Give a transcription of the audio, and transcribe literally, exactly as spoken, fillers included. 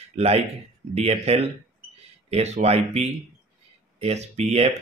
Like D F L, S Y P, S P F.